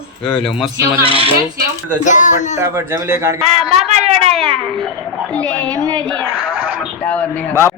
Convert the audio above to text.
જોઈ લો, મસ્ત મજાનો આપણું. તો ચલો ફટાફટ જમી લે, કારણ કે બાબા જોડાયા લે એમને જે. બાપ.